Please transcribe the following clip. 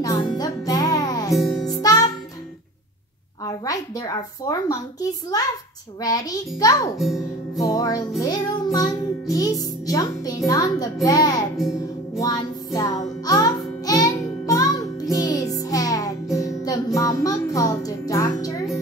On the bed. Stop! All right, there are four monkeys left. Ready, go! Four little monkeys jumping on the bed. One fell off and bumped his head. The mama called the doctor.